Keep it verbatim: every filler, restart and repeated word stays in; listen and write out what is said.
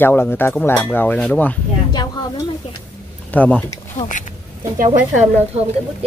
Trâu là người ta cũng làm rồi nè đúng không? Dạ. Trâu thơm lắm á chị. Thơm không? Thơm. Trân châu phải thơm đâu, thơm cái bút.